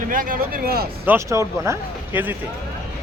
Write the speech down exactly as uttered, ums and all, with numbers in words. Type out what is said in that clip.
দশটা উঠবো না কেজিতে?